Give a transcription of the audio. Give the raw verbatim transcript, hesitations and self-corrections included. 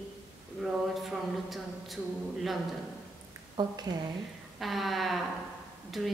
Rode from Luton to London. Okay. Uh, during